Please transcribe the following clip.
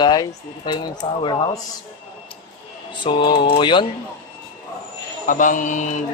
Guys, dito tayo ngayon sa warehouse. So, yon. Habang